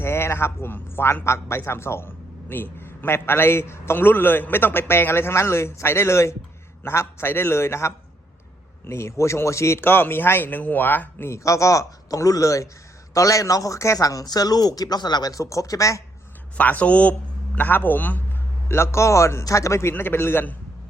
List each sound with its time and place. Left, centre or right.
0.0 s a man's voice: left
11.3 s a man's voice: left
14.3 s speech: left
16.6 s a man's voice: left
18.7 s a man's voice: left
19.9 s a man's voice: left